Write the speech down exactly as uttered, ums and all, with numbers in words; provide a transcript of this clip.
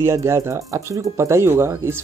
दिया गया था। आप सभी को पता ही होगा कि इस।